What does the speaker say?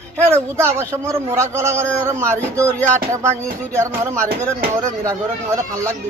Héçe uda abar somot mura gola gore mari dóri, atte báñgi suri, ar noóile mari fele, noóile nila gore, noóile 5 lak 2